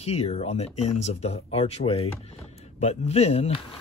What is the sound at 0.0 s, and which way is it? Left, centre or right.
Speech, left.